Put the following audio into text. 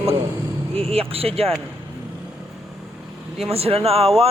Mag-iiyak siya dyan. Hindi man sila naawa.